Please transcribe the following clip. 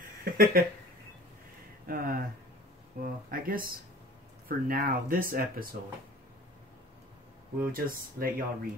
Well, I guess for now, this episode, we'll just let y'all read.